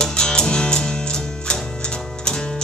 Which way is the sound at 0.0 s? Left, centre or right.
Centre.